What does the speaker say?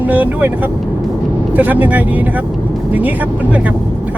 เนินด้วยนะครับ จะทำยังไงดีนะครับ อย่างนี้ครับเพื่อนๆครับ